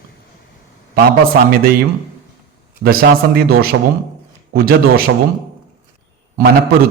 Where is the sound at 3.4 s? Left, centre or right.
Right.